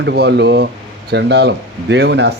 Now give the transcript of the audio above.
వాళ్ళు చండాలం, దేవుని.